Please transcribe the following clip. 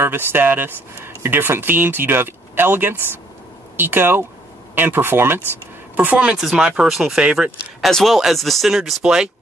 Service status, your different themes. You do have elegance, eco, and performance. Performance is my personal favorite, as well as the center display.